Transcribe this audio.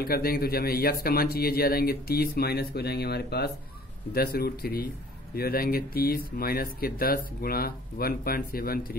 कर देंगे तो जब हमें यक्स का मान चाहिए, जी आ जाएंगे 30 माइनस हो जाएंगे हमारे पास 10 √3, ये हो जाएंगे 30 माइनस के 10 गुणा 1.73।